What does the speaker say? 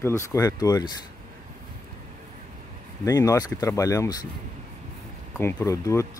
Pelos corretores. Nem nós que trabalhamos com o produto.